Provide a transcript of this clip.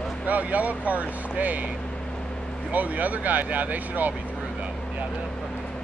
No, yellow cars stayed. Oh, the other guys, yeah, they should all be through though. Yeah, they're.